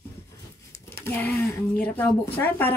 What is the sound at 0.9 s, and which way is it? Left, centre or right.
Speech, centre.